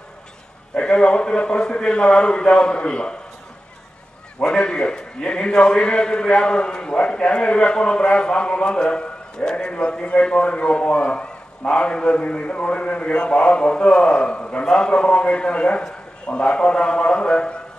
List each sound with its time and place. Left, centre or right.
0.7 s a man's voice: left
4.4 s a man's voice: left